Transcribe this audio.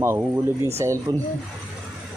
Mahulog yung cellphone.